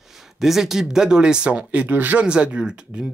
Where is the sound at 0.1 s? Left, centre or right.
Centre.